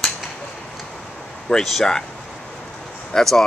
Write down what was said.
Great shot. That's all.